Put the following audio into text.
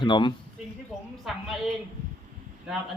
ขนม สิ่งที่ผมสั่งมาเองนะครับ